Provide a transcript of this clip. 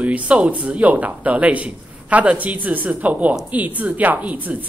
于受质诱导的类型，它的机制是透过抑制掉抑制子。